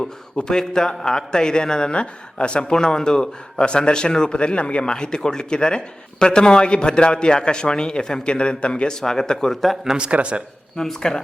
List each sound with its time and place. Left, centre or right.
0.3 s speech: centre
9.0 s speech: centre
10.0 s speech: right
10.8 s speech: centre